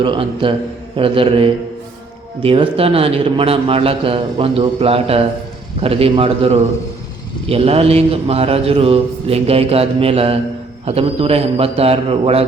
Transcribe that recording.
ಅಂತ ಹೇಳಿದ್ರಿ. ದೇವಸ್ಥಾನ ನಿರ್ಮಾಣ ಮಾಡ್ಲಾಕ ಒಂದು ಪ್ಲಾಟ ಖರೀದಿ ಮಾಡಿದ್ರು. ಯಲ್ಲಾಲಿಂಗ ಮಹಾರಾಜರು ಲಿಂಗೈಕ್ಯ ಆದ್ಮೇಲೆ 1986ರ ಒಳಗೆ.